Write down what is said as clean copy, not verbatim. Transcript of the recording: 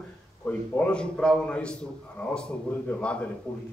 koji polažu pravo na istu, a na osnovu uredbe Vlade Republike.